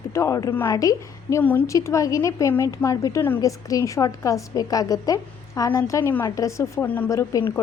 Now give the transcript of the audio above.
ಬಿಟ್ಟು ಆರ್ಡ್ರ್ ಮಾಡಿ. ನೀವು ಮುಂಚಿತವಾಗಿಯೇ ಪೇಮೆಂಟ್ ಮಾಡಿಬಿಟ್ಟು ನಮಗೆ ಸ್ಕ್ರೀನ್ಶಾಟ್ ಕಳಿಸ್ಬೇಕಾಗತ್ತೆ. ಆನಂತರ ನಿಮ್ಮ address, phone number, pin code.